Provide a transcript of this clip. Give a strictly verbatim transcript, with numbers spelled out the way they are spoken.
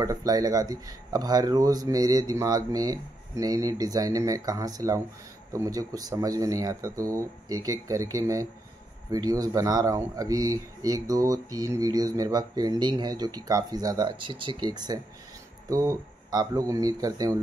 Butterfly लगा दी। अब हर रोज़ मेरे दिमाग में नई नई डिज़ाइनें मैं कहाँ से लाऊं, तो मुझे कुछ समझ में नहीं आता। तो एक एक करके मैं वीडियोस बना रहा हूँ। अभी एक दो तीन वीडियोस मेरे पास पेंडिंग है जो कि काफ़ी ज़्यादा अच्छे अच्छे केक्स हैं। तो आप लोग उम्मीद करते हैं।